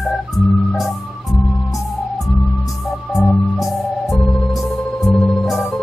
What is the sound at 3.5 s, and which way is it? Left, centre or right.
Organ, centre.